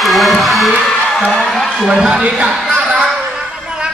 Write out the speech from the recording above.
สวยท่านี้ สวยท่านี้กับน่ารัก